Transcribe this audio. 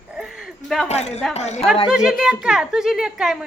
दमाने दमाने. बरं, तुझी लेक काय?